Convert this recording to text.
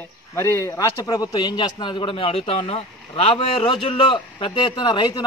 మరి రాష్ట్ర ప్రభుత్వం ఏం చేస్తున్నది కూడా మేము అడుగుతా ఉన్నాం. రాబోయే రోజుల్లో పెద్ద ఎత్తున రైతు